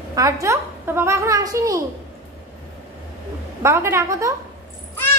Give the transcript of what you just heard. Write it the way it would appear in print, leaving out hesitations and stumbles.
আর্য, তো বাবা এখন আসেনি, বাবাকে ডাকো তো।